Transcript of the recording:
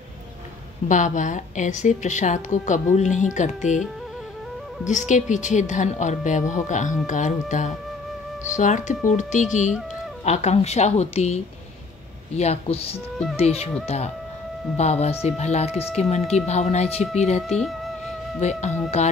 बाबा ऐसे प्रसाद को कबूल नहीं करते जिसके पीछे धन और वैभव का अहंकार होता, स्वार्थ पूर्ति की आकांक्षा होती या कुछ उद्देश्य होता। बाबा से भला किसके मन की भावनाएं छिपी रहती। वे अहंकार।